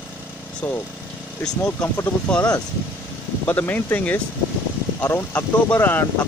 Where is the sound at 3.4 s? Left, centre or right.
Left.